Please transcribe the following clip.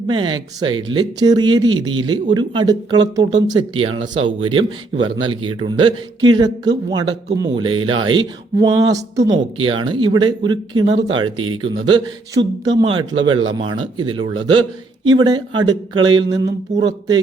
Back സൈഡിൽ ചെറിയ രീതിയിൽ ഒരു അടുക്കളത്തോട്ടം സെറ്റ് ചെയ്യാനുള്ള സൗകര്യം ഇവർ നൽകിയിട്ടുണ്ട്. കിഴക്ക് വടക്ക് മൂലയിലായി വാസ്തു നോക്കിയാണ് ഇവിടെ ഒരു കിണർ താഴ്ത്തിയിരിക്കുന്നത്. ശുദ്ധമായിട്ടുള്ള വെള്ളമാണ് ഇതിലുള്ളത്. ഇവിടെ അടുക്കളയിൽ നിന്നും പുറത്തേക്ക്.